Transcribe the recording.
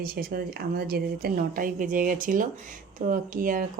শেষ করে আমাদের যেতে যেতে 9টাই বেজে গেছিলো। তো কী আর।